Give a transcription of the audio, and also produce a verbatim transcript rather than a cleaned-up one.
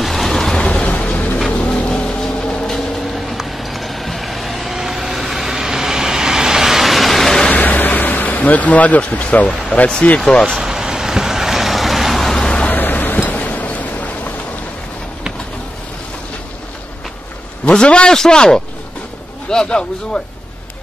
Ну, это молодежь написала. Россия класс. Вызываю Славу? Да, да, вызывай.